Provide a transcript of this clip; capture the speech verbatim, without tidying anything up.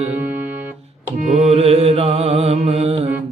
Gur Ram.